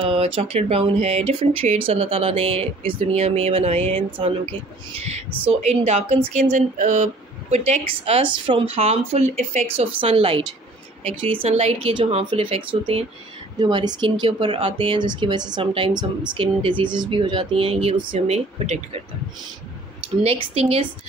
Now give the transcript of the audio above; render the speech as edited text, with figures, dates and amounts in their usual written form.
Chocolate brown है। Different shades अल्लाह ताला ने इस दुनिया में बनाए हैं इंसानों के। So it darken skins and protects us from harmful effects of sunlight. Actually sunlight के जो हार्मफुल इफ़ेक्ट्स होते हैं, जो हमारी स्किन के ऊपर आते हैं, जिसकी वजह से समटाइम्स हम स्किन डिजीज़ भी हो जाती हैं, ये उससे हमें प्रोटेक्ट करता है। Next thing is